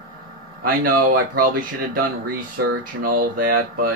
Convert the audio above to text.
I know, I probably should have done research and all that, but